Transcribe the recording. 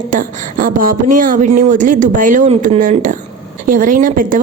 ఆ బాబుని ఆవిడ్ని వదిలి దుబాయ్లో ఉంటుందంట. ఎవరైనా పెద్ద.